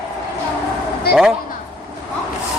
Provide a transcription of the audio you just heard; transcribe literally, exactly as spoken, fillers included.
어?